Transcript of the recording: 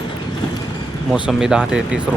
मोसंबी 10 ते 30.